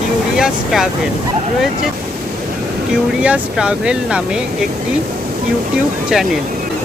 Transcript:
Curious travel রয়েছে। Curious travel নামে একটি ইউটিউব চ্যানেল।